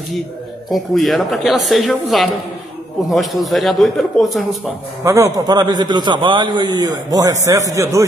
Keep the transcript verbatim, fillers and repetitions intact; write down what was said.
De concluir ela para que ela seja usada por nós todos os vereadores e pelo povo de São João dos Panos. Vagão, parabéns aí pelo trabalho e bom recesso, dia dois.